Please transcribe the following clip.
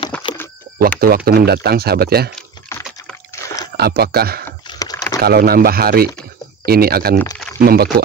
waktu-waktu mendatang sahabat ya. Apakah kalau nambah hari ini akan membeku?